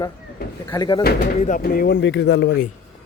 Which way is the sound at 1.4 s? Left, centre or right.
Left.